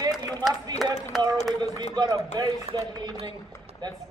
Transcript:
You must be here tomorrow because we've got a very special evening that's